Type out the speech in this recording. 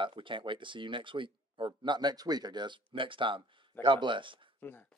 We can't wait to see you next week. Or not next week, I guess. Next time. God bless.